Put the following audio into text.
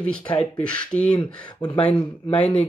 Ewigkeit bestehen und meine